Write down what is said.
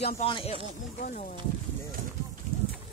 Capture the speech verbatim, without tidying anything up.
Jump on it, it won't go nowhere.